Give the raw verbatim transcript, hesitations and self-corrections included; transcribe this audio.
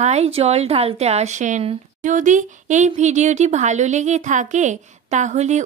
জল ঢালতে আসেন। যদি এই ভিডিওটি ভালো লেগে থাকে তাহলে।